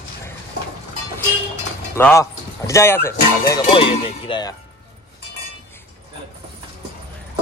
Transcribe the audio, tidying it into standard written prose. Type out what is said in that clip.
ना हट जा यहाँ से, आ जाएगा। ओ ये देख गिराया।